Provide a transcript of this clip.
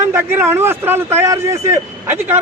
దగ్గర అణువస్త్రాలు తయారు చేసి అధికార.